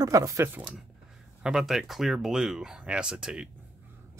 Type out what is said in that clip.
What about a fifth one? How about that clear blue acetate?